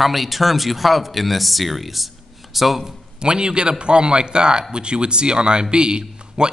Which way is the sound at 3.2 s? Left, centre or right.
Right.